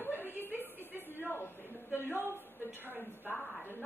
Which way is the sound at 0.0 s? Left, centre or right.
Left.